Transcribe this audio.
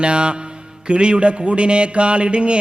കിളിയുടെ കൂടിനേക്കാൾ ഇടുങ്ങിയ.